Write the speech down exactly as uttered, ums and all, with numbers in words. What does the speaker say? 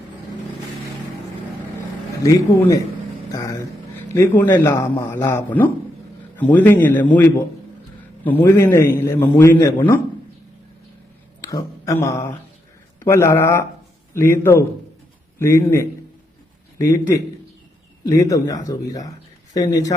လေးကိုနဲ့ဒါလေးကိုနဲ့လာမှာလားပေါ့နော်။မွေးသိရင်လည်းမွေးပေါ့။မမွေးသိနေရင်လည်းမမွေးနဲ့ပေါ့နော်။ဟုတ်အမှသူကလာတာလေး သုံး လေးနှစ် လေး တစ် လေး သုညဆိုပြီးတာဆယ်နှစ်။